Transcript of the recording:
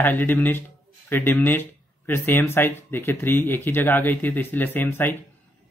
Highly diminished, फिर diminished, फिर same size, देखिए 3 एक ही जगह आ गई थी तो इसलिए सेम साइज।